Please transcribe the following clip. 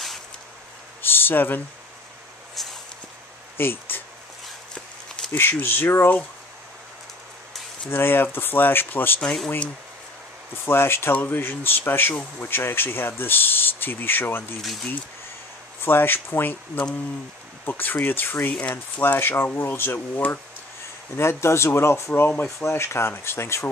7, 8. Issue 0. And then I have the Flash plus Nightwing, the Flash television special, which I actually have this TV show on DVD, Flashpoint book 3 of 3, and Flash Our Worlds at War. And that does it for all my Flash comics. Thanks for